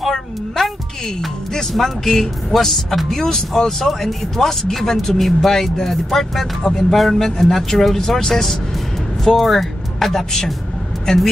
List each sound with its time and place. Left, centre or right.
0.0 s speech: centre